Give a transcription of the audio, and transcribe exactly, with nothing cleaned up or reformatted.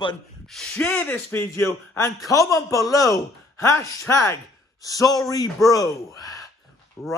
Share this video and comment below, hashtag sorry bro. Right.